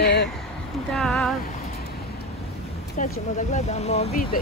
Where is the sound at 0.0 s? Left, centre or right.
Left.